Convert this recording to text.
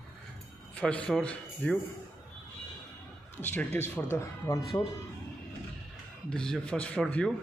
First floor view, staircase for the ground floor. This is your first floor view.